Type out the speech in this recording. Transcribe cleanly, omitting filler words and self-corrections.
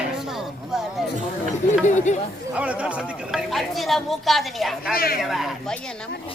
அவளை தான் சந்திக்க வந்திருக்கிறேன். அச்சில மூக்காதலியா? பையன் நமக்கு.